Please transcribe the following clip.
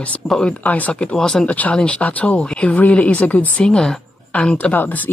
But with Isaac, it wasn't a challenge at all. He really is a good singer. And about this